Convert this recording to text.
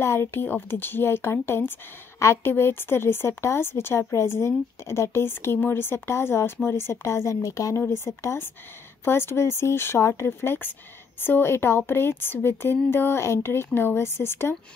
Of the GI contents activates the receptors which are present, that is chemoreceptors, osmoreceptors and mechanoreceptors. First we'll see short reflex. So it operates within the enteric nervous system.